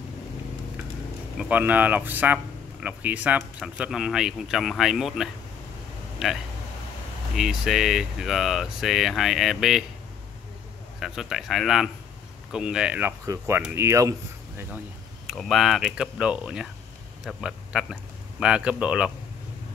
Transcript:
Một con lọc sáp, lọc khí sáp sản xuất năm 2021 này. Đây. ICGC2EB sản xuất tại Thái Lan, công nghệ lọc khử khuẩn ion. Đây có ba cái cấp độ nhé. Tắt bật tắt này, ba cấp độ lọc.